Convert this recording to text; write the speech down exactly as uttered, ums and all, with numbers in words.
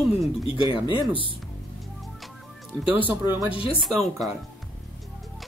Mundo e ganha menos? Então isso é um problema de gestão, cara.